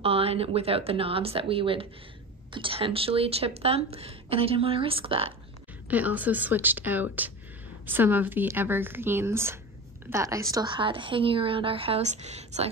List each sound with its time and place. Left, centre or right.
0.0 s speech: centre
5.9 s a woman's voice: centre; by 12.6 s right